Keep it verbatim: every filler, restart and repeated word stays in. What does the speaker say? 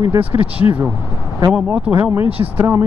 Indescritível. É uma moto realmente extremamente